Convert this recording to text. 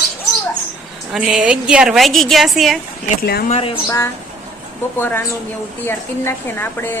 અને 11 વાગી ગયા છે, એટલે અમારે બા બપોરાનું ને એવું તૈયાર કરી નાખે ને આપણે.